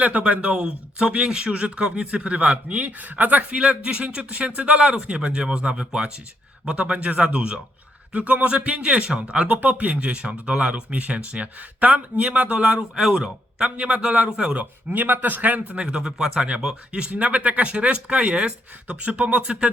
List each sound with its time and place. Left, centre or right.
0.0 s speech: right
3.6 s speech: right
14.6 s speech: right
15.7 s speech: right